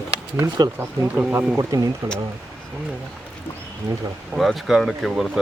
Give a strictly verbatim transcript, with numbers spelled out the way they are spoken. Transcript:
ನಿಂತ್ಕೊಳ್ಳು, ಸಾಕು, ನಿಂತ್ಕೊಳ್ಳು, ಕಾಫಿ ಕೊಡ್ತೀನಿ, ನಿಂತ್ಕೊಳ್ಳು, ನಿಂತ್ಕೊಳ್ಳು. ರಾಜಕಾರಣಕ್ಕೆ ಬರ್ತಾ.